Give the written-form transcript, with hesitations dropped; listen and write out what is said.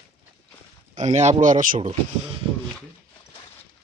અને આપણું આ રસોડું. રસોડું છે.